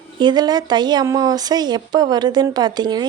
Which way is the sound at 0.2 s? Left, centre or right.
Centre.